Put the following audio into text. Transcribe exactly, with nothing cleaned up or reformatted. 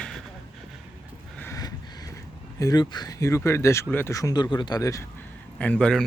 Europe ইউরোপের দেশগুলো এত সুন্দর করে তাদের এনভায়রনমেন্ট।